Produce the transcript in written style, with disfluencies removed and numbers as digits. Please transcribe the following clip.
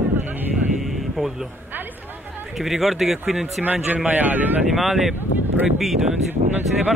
Di pollo. Perché vi ricordo che qui non si mangia il maiale, è un animale proibito, non se ne parla.